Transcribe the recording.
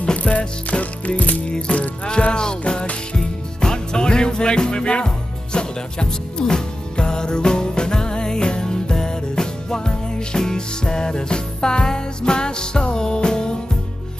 My best to please her just 'cause she's Untie Neil's legs, Vivian. Settle down, chaps. Got a roving eye, and that is why she satisfies my soul.